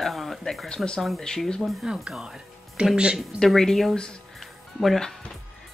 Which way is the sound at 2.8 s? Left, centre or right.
Right.